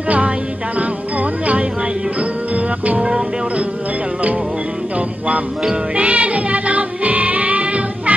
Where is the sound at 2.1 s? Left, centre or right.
Right.